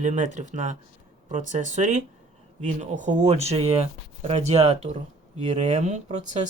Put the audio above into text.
на процесорі. Він охолоджує радіатор VRM процесора.